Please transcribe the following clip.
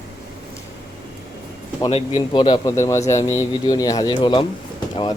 অনেক দিন পরে আপনাদের মাঝে আমি এই ভিডিও নিয়ে হাজির হলাম। আমাদের।